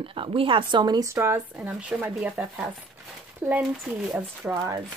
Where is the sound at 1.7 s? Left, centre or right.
Right.